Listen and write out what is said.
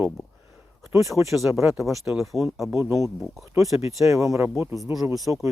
Хтось хоче забрати ваш телефон або ноутбук, хтось обіцяє вам роботу з дуже високою.